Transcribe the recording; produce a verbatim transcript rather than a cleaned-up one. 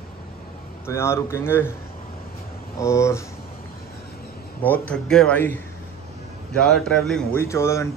तो यहाँ रुकेंगे और बहुत थक गए भाई, ज़्यादा ट्रैवलिंग हुई चौदह घंटे।